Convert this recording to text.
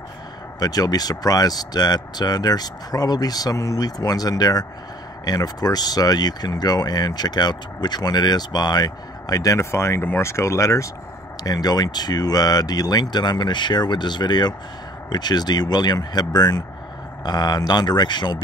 But you'll be surprised that there's probably some weak ones in there. And of course, you can go and check out which one it is by identifying the Morse code letters and going to the link that I'm going to share with this video, which is the William Hepburn non-directional.